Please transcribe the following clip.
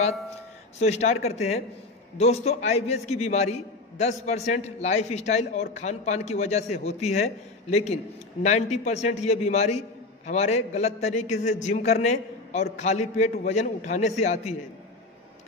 So start करते हैं दोस्तों। आईबीएस की बीमारी 10% लाइफ स्टाइल और खान पान की वजह से होती है, लेकिन 90% ये बीमारी हमारे गलत तरीके से जिम करने और खाली पेट वजन उठाने से आती है।